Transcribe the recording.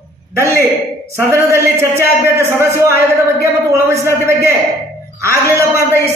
ದಲ್ಲಿ ಸದನದಲ್ಲಿ ಚರ್ಚೆ ಆಗಬೇಕು ಸದಾಶಿವ ಆಯೋಗದ ಬಗ್ಗೆ ಮತ್ತು ಒಳ ಮೀಸಲಾತಿ ಬಗ್ಗೆ. ಆಗ್ಲಿಲ್ಲಪ್ಪ ಅಂತ ಈ.